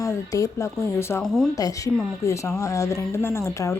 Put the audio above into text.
அது தேப்லாக்கும் யூஸ் ஆகும், தர்ஷி மாமுக்கும் யூஸ் ஆகும். அது ரெண்டும் தான் நாங்கள் ட்ராவல்.